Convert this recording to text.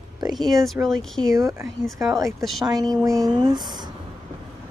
But he is really cute. He's got like the shiny wings.